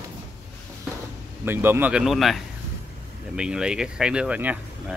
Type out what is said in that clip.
Mình bấm vào cái nút này để mình lấy cái khay nước ra nha.